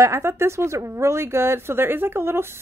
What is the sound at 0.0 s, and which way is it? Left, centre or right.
Speech, right.